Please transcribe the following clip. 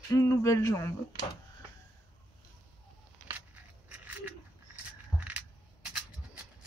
Une nouvelle jambe.